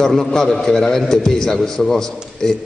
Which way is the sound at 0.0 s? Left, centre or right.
Centre.